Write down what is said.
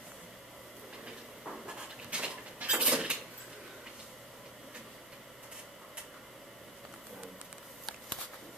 (no speech)